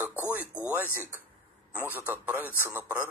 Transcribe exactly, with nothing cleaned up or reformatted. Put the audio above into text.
Какой УАЗик может отправиться на прорыв?